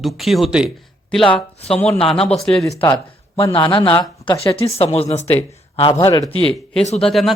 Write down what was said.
दुःखी होते. तिला समोर नाना बसलेले दिसतात, पण नानांना कशाचीच समज नसते. आभा रडतीये हे सुद्धा त्यांना.